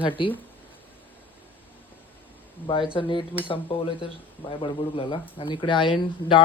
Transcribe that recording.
साठी बायचा नेट मी संपवलंय, तर बाय बडबडूक लागला. आणि इकडे आयन डाळ.